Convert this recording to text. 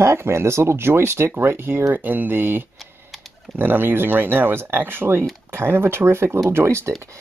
Pac-Man. This little joystick right here in the that I'm using right now is actually kind of a terrific little joystick.